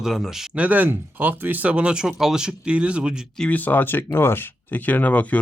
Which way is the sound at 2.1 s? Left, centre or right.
Centre.